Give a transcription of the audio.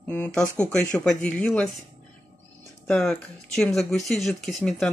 Вот, а сколько еще поделилась. Так, чем загустить жидкий сметану?